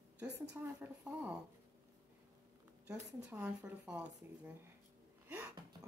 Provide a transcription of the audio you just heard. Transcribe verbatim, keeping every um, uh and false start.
Just in time for the fall. Just in time for the fall season.